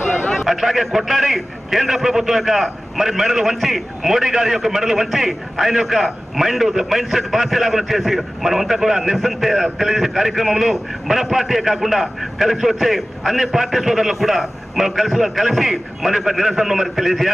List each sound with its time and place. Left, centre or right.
0.5 s a man's voice: centre